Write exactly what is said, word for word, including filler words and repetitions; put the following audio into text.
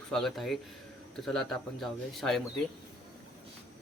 स्वागत आहे. तर चला, आता आपण जाऊया शाळेमध्ये.